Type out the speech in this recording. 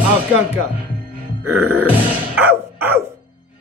Auf, Kanka. Auf, auf.